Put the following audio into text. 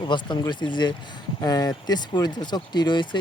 অবস্থান করেছি যে তেজপুর যে চকটি রয়েছে।